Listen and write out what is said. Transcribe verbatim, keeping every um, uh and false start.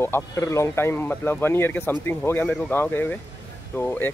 After long time, मतलब one year के something हो गया मेरे को गांव गए हुए। तो एक।